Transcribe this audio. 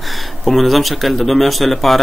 په منظم شکل د 2 میاشتو لپاره.